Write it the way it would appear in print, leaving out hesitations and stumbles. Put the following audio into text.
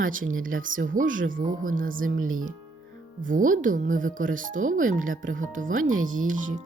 Значення для всього живого на землі. Воду ми використовуємо для приготування їжі.